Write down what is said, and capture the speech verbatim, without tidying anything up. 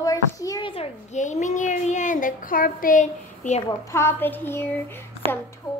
Over here is our gaming area and the carpet. We have our poppet here, some toys.